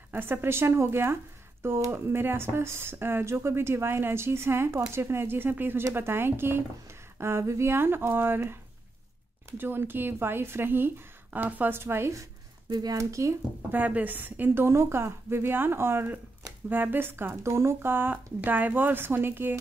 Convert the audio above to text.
Separation हो गया। तो मेरे आसपास जो कोई भी डिवाइन एनर्जीज हैं, पॉजिटिव एनर्जीज हैं, प्लीज़ मुझे बताएं कि विवियान और जो उनकी वाइफ रही, फर्स्ट वाइफ विवियान की, वैबिस, इन दोनों का, विवियान और वैबिस का, दोनों का डाइवोर्स होने के।